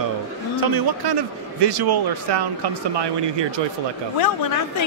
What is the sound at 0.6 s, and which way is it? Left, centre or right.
A man's voice, right.